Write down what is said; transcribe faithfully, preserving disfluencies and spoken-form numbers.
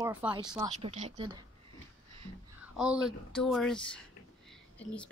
Fortified slash protected. All the doors in these.